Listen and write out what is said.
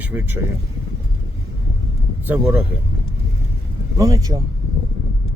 Швидшої. Це вороги. Ну нічого.